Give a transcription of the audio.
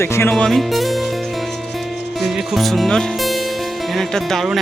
দেখিয়ে নেবো আমি। খুব সুন্দর, এখানে একটা দারুণ।